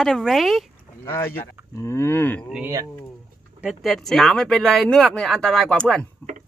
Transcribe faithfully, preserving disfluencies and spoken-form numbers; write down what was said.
A ray? Ah, you อืมนี่อ่ะ That, that's it. หนามไม่เป็นไรเนือกเนี่ยอันตรายกว่าเพื่อน。